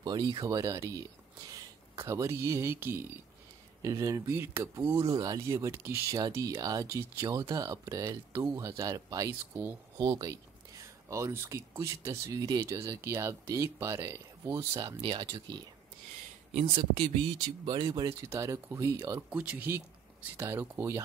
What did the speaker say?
बड़ी खबर आ रही है। खबर ये है कि रणबीर कपूर और आलिया भट्ट की शादी आज 14 अप्रैल 2022 को हो गई और उसकी कुछ तस्वीरें जैसा कि आप देख पा रहे हैं वो सामने आ चुकी हैं। इन सब के बीच बड़े बड़े सितारों को ही और कुछ ही सितारों को यहाँ।